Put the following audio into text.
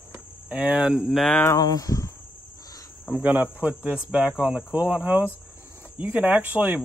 And now I'm gonna put this back on the coolant hose. You can actually